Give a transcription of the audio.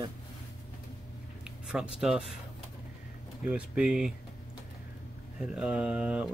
Front stuff, USB,